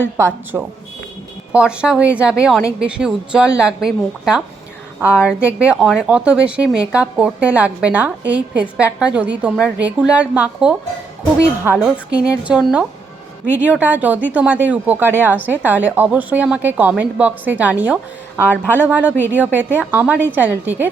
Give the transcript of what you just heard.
পাচ্ছ, ফর্সা হয়ে যাবে, অনেক বেশি উজ্জ্বল লাগবে মুখটা। আর দেখবে অত বেশি মেকআপ করতে লাগবে না। এই ফেস প্যাকটা যদি তোমরা রেগুলার মাখো, খুবই ভালো স্কিনের জন্য। ভিডিওটা যদি তোমাদের উপকারে আসে তাহলে অবশ্যই আমাকে কমেন্ট বক্সে জানিও। আর ভালো ভালো ভিডিও পেতে আমার এই চ্যানেলটিকে।